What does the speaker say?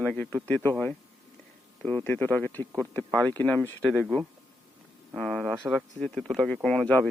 নাকি একটু তেতো হয়, তো তেতোটাকে ঠিক করতে পারি কিনা আমি সেটাই দেখব। আর আশা রাখছি যে তেতোটাকে কমানো যাবে।